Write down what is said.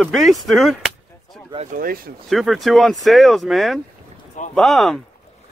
The beast, dude. Congratulations. 2 for 2 on sales, man. Bomb.